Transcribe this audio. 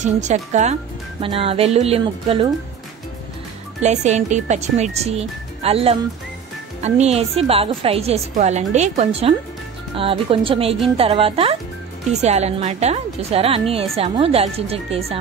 చెక్క, మన వెల్లుల్లి ముక్కలు, ప్లస్ ఏంటి పచ్చిమిర్చి, అల్లం అన్నీ వేసి బాగా ఫ్రై చేసుకోవాలండి. కొంచెం అవి కొంచెం వేగిన తర్వాత తీసేయాలన్నమాట. చూసారా, అన్నీ వేసాము, దాల్చిన చెక్క వేసాము.